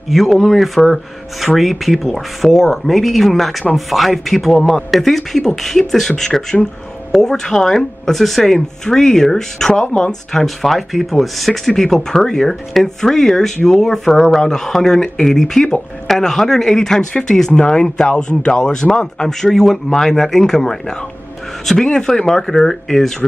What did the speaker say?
You only refer 3 people or 4, or maybe even maximum 5 people a month. If these people keep this subscription over time, let's just say in 3 years, 12 months times 5 people is 60 people per year. In 3 years, you will refer around 180 people. And 180 times 50 is $9,000 a month. I'm sure you wouldn't mind that income right now. So being an affiliate marketer is